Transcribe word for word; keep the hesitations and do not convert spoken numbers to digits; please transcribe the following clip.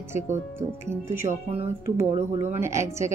করতো। কিন্তু যখন ও একটু বড় হলো, মানে এক জায়গায়।